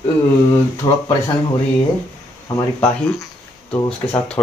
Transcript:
थोड़ा परेशान हो रही है हमारी पाही, तो उसके साथ थोड़ा।